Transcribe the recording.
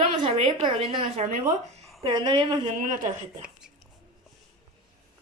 Vamos a abrir, pero viendo a nuestro amigo, pero no vimos ninguna tarjeta.